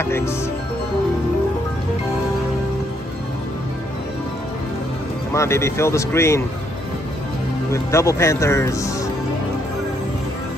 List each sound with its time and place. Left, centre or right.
0.0 s speech: centre
5.3 s speech: centre
7.7 s speech: centre